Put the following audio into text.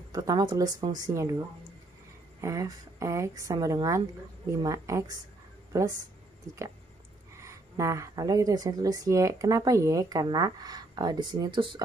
Pertama tulis fungsinya dulu. Fx sama dengan 5x plus 3. Nah, lalu kita di sini tulis Y. Kenapa Y? Karena di sini tuh